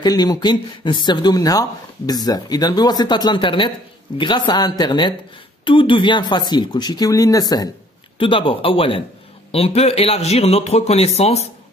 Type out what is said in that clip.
اللي ممكن نستافدوا منها بزاف. إذا بواسطة الإنترنت، grâce à internet، tout devient facile، كلشي كيولي لنا سهل. Tout d'abord، اولا، on peut élargir notre connaissance.